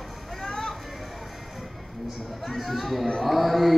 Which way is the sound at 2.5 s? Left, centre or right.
Centre.